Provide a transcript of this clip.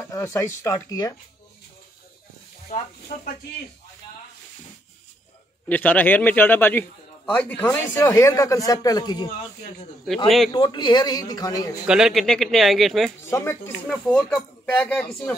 Size start किया है। 725। ये सारा हेयर में चल रहा है बाजी। आज दिखाना ही सिर्फ हेयर का कंसेप्ट है लकी जी, इतने टोटली हेयर ही दिखानी है। कलर कितने कितने आएंगे इसमें? सब में किसी में 4 का पैक है, किसी में।